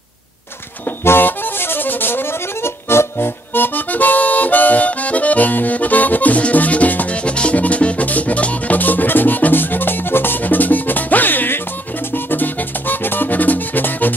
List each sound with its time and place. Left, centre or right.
0.8 s accordion: left
7.2 s music: left